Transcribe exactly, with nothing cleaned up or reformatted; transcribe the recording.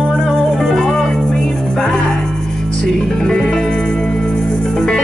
Walk me back to you.